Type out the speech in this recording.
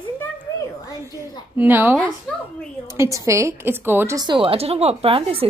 Isn't that real? And she was like, No, that's not real. It's fake. It's gorgeous though. I don't know what brand this is.